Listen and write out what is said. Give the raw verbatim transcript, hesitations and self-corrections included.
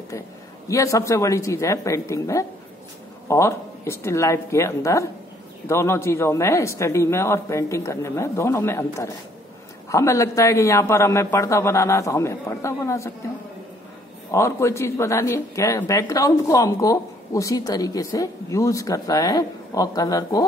हैं। ये सबसे बड़ी चीज है पेंटिंग में और स्टिल लाइफ के अंदर, दोनों चीजों में, स्टडी में और पेंटिंग करने में, दोनों में अंतर है। हमें लगता है कि यहाँ पर हमें पर्दा बनाना है तो हमें पर्दा बना सकते हैं, और कोई चीज बनानी है क्या, बैकग्राउंड को हमको उसी तरीके से यूज करता है और कलर को।